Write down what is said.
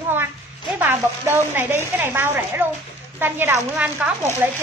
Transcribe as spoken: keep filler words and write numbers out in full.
Hoa. Mấy bà bật đơn này đi, cái này bao rẻ luôn. Xanh da đầu Nguyễn Anh có một lẻ.